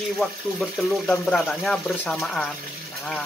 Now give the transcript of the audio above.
Waktu bertelur dan beranaknya bersamaan. Nah,